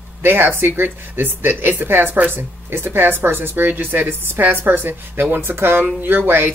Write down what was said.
They have secrets. It's the past person. It's the past person. Spirit just said it's this past person that wants to come your way.